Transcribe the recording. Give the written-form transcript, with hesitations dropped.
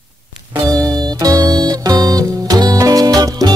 (no speech)